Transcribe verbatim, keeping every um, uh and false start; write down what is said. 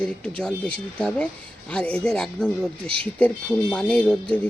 একটু জল বেশি দিতে হবে। আর এদের একদম রোদ্রে, শীতের ফুল মানেই রোদ্রে।